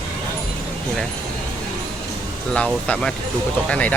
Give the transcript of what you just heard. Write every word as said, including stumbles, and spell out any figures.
นี่นะ เราสามารถดูกระจกด้านในได้